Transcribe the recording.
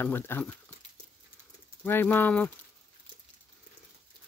With them. Right, Mama?